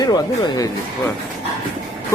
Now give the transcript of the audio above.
내려와, 내려와 해야지. 뭐.